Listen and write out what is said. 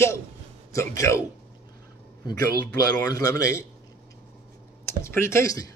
Joe. So Joe from Joe's Blood Orange Lemonade. It's pretty tasty.